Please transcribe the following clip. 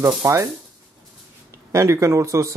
The file, and you can also